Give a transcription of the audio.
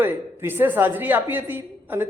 વિશેષ હાજરી આપી હતી અને.